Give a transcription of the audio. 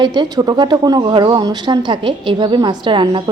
বাড়িতে ছোটোখাটো কোনো ঘরোয়া অনুষ্ঠান থাকে, এইভাবে মাছটা রান্না।